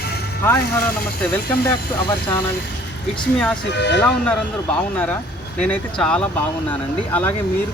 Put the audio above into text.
Hi, hello, నమస్తే, welcome back to our channel. It's me Asif. ఎలా ఉన్నారు అందరూ? బాగున్నారా? నేనైతే చాలా బాగున్నానండి. అలాగే మీరు.